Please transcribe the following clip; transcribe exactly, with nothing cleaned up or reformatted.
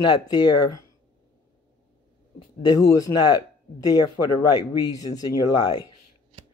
Not there, the who is not there for the right reasons in your life.